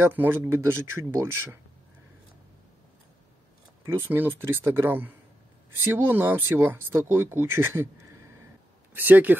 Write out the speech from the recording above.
Может быть, даже чуть больше. Плюс-минус 300 грамм. Всего-навсего с такой кучей всяких.